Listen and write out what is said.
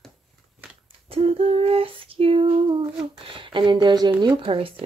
To the rescue. And then there's your new person.